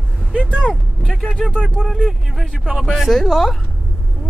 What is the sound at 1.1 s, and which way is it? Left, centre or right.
Speech, centre.